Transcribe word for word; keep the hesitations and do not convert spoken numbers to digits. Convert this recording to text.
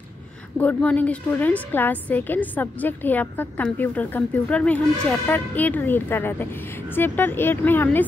Good morning students, class second, subject है आपका computer. Computer में हम chapter eight read कर रहे थे। चैप्टर एट में हमने।